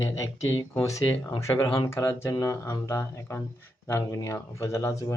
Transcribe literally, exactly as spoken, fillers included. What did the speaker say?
একটি কোর্সে অংশগ্রহণ করার জন্য আমরা এখন রাঙ্গুনিয়া উপজেলা যুব।